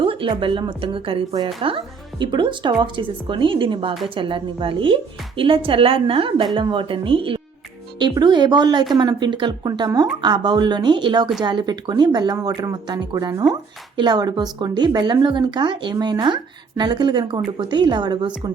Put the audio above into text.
ఇలా బెల్లం మొత్తంగా కరిగిపోయాక ఇప్పుడు స్టవ్ ఆఫ్ చేసేసుకొని దీన్ని బాగా చల్లారనివ్వాలి. ఇలా చల్లారిన బెల్లం వాటర్ని ఇప్పుడు ఏ బౌల్లో అయితే మనం పిండి కలుపుకుంటామో ఆ బౌల్లోని ఇలా ఒక జాలి పెట్టుకొని బెల్లం వాటర్ మొత్తాన్ని కూడాను ఇలా వడపోసుకోండి. బెల్లంలో కనుక ఏమైనా నలకలు కనుక ఉండిపోతే ఇలా వడపోసుకుంటే.